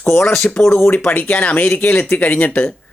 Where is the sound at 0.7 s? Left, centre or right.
Left.